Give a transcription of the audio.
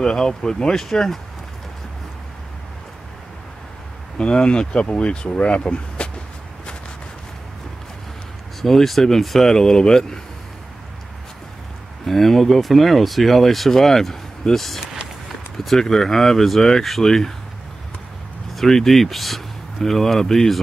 To help with moisture, and then in a couple weeks we'll wrap them. So at least they've been fed a little bit, and we'll go from there. We'll see how they survive. This particular hive is actually 3 deeps. They had a lot of bees.